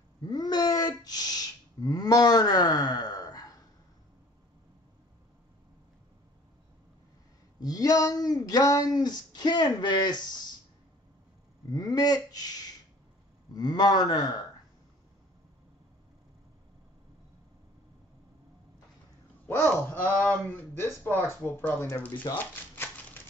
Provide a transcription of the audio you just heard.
Mitch Marner. Young Guns Canvas, Mitch Marner. Well, this box will probably never be topped.